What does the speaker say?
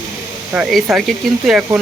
তা এই সার্কিট কিন্তু এখন।